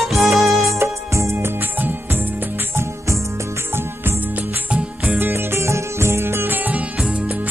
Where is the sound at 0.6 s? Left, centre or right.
Right.